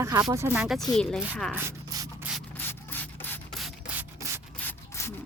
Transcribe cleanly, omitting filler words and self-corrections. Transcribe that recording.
นะคะ เพราะฉะนั้นก็ฉีดเลยค่ะ